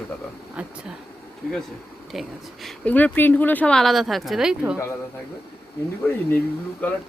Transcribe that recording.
টাকা। আচ্ছা। ঠিক আছে। ঠিক আছে, এগুলোর প্রিন্টগুলো সব আলাদা থাকছে, তাই তো? Print আলাদা থাকবে। ইন্ডিগো এই navy blue colour.